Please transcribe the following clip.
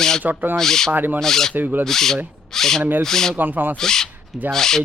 চট্টগ্রামে যে পাহাড়ি ময়নাগুলো আছে ওইগুলো বিক্রি করে। এখানে male female confirm আছে। যারা এই